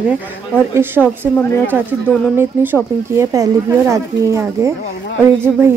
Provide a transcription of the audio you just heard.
और इस शॉप से मम्मी और चाची दोनों ने इतनी शॉपिंग की है पहले भी और आज भी यहीं आ गए। और ये जो भैया।